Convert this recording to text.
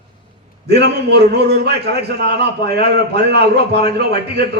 தினமும் ஒரு 100 ரூபாய் கலெக்ஷன் ஆனா 14 ரூபாய் 15 ரூபாய் வட்டி கட்டுற.